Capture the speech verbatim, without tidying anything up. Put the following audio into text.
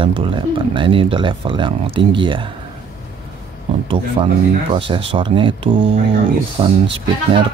puluh delapan. Nah, ini udah level yang tinggi ya. Untuk fan prosesornya itu fan speednya.